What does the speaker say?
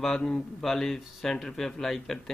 बाद वाले सेंटर पे अप्लाई करते।